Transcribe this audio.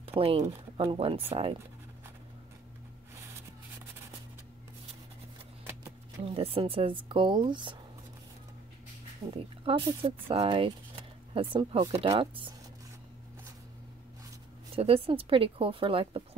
plain on one side. And this one says goals. On the opposite side has some polka dots. So this one's pretty cool for like the